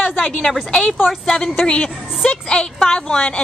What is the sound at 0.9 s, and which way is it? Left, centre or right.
Speech, centre.